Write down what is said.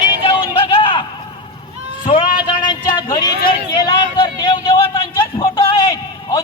जाऊन बघा, 16 जणांच्या घरी जर गेला तर देवदेवतांचेच फोटो आहेत.